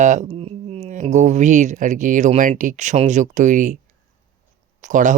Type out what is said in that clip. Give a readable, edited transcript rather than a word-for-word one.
গভীর আর কি রোম্যান্টিক সংযোগ তৈরি করা।